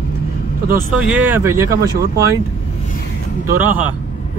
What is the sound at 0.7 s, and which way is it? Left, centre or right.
Speech, centre.